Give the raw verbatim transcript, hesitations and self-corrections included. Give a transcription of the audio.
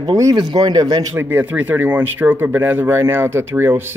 I believe it's going to eventually be a three thirty-one stroker, but as of right now it's a three oh six.